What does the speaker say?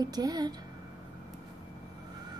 Did.